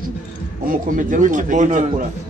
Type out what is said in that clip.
Umukomedi ari umuntu atagira icyo akora.